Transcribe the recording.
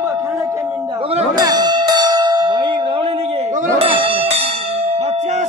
ಕರ್ಣಕ್ಕೆ ಮಿಂಡ ಮೈ ರಾವಣನಿಗೆ.